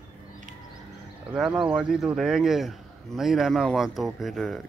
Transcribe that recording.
रहना हुआ जी तो रहेंगे, नहीं रहना हुआ तो फिर।